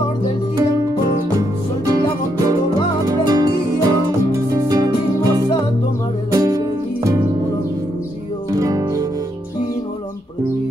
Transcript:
Del tiempo, si olvidamos todo lo aprendido, si salimos a tomar el aire y no lo han prohibido, y no lo han prohibido.